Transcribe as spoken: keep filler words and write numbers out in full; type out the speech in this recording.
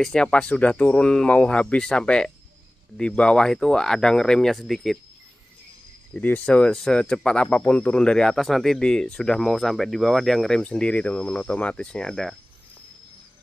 Pas sudah turun mau habis sampai di bawah itu ada ngeremnya sedikit. Jadi se secepat apapun turun dari atas, nanti di sudah mau sampai di bawah dia ngerem sendiri teman-teman, otomatisnya ada.